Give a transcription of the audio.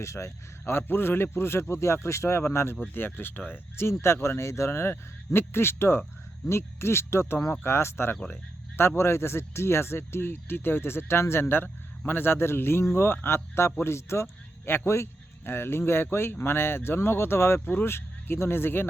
হয়। আবার পুরুষ হইলে পুরুষের প্রতি আকৃষ্ট হয়, আবার নারীর প্রতি আকৃষ্ট হয়। চিন্তা করেন, এই ধরনের নিকৃষ্টতম কাজ তারা করে। তারপরে হইতেছে টি আছে, টিতে হইতেছে ট্রান্সজেন্ডার, মানে যাদের লিঙ্গ আত্মা পরিচিত একই, লিঙ্গ একই, মানে জন্মগতভাবে পুরুষ কিন্তু নিজেকে।